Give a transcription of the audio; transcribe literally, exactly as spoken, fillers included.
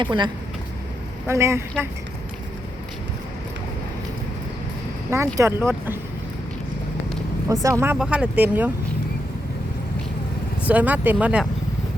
พุ่นนะ บางแน่ลาน ลานจอดรถ โอ้เศร้ามาบ่คันละเต็มอยู่ สวยมากเต็มหมดแล้ว